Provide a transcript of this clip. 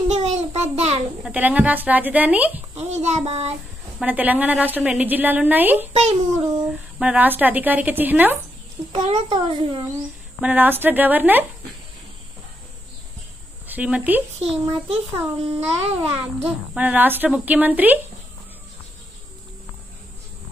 2014. మన తెలంగాణ రాష్ట్ర రాజధాని హైదరాబాద్. మన తెలంగాణ రాష్ట్రంలో ఎన్ని జిల్లాలు ఉన్నాయి? 33. మన రాష్ట్ర అధికారిక చిహ్నం ఇక్కడ తోరణం. మన రాష్ట్ర గవర్నర్ శ్రీమతి సౌందరరాజన్. మన రాష్ట్ర ముఖ్యమంత్రి?